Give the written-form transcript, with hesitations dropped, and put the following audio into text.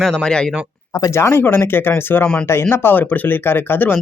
அந்த மாதிரி ஆயிடும். அப்போ ஜானகி உடனே கேட்குறாங்க சிவராமன்ட்ட, என்னப்பா அவர் இப்படி சொல்லியிருக்காரு, கதிர் வந்து.